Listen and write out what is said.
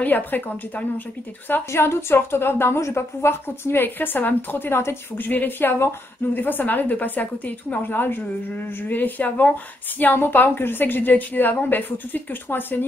Après, quand j'ai terminé mon chapitre et tout ça, j'ai un doute sur l'orthographe d'un mot, je vais pas pouvoir continuer à écrire, ça va me trotter dans la tête, il faut que je vérifie avant. Donc des fois ça m'arrive de passer à côté et tout, mais en général je vérifie avant. S'il y a un mot par exemple que je sais que j'ai déjà utilisé avant, ben il faut tout de suite que je trouve un synonyme.